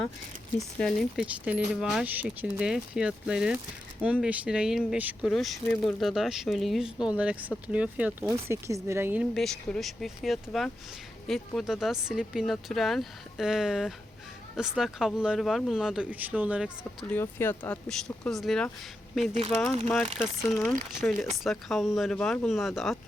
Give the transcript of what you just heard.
Mistral'in peçeteleri var. Şu şekilde fiyatları 15 lira 25 kuruş ve burada da şöyle yüzlü olarak satılıyor. Fiyatı 18 lira 25 kuruş bir fiyatı var. Evet, burada da Sleepy Natural ıslak havluları var. Bunlar da üçlü olarak satılıyor. Fiyat 69 lira. Mediva markasının şöyle ıslak havluları var. Bunlar da